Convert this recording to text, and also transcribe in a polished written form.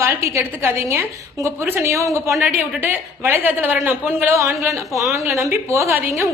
வாழ்க்கைக்கு எடுத்துக்காதீங்க. உங்க புருஷனையும் உங்க பொண்டாட்டியை விட்டுட்டு வலைதளத்துல வர பொண்களோ ஆண்களோ நம்பி போகாதீங்க.